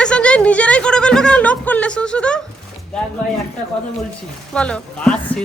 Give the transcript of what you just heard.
নিজেরাই করে ফেলবে কেন লোক করলে শুধু শুধু? দেখ ভাই, একটা কথা বলছি। বলো। কাজ।